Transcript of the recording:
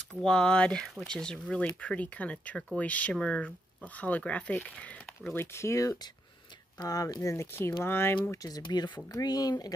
Squad, which is a really pretty kind of turquoise shimmer holographic, really cute. And then the Keylime, which is a beautiful green. I